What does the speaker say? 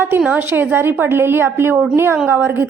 तिनं शेजारी पडलेली आपली ओढणी अंगावर घेतली.